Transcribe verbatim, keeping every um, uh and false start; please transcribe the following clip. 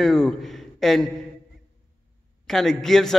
And kind of gives